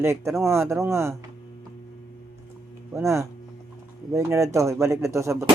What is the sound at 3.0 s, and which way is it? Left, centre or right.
Speech, centre.